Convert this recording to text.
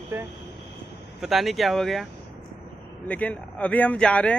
पता नहीं क्या हो गया, लेकिन अभी हम जा रहे हैं।